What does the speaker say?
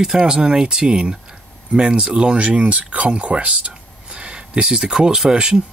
2018 men's Longines Conquest. This is the quartz version.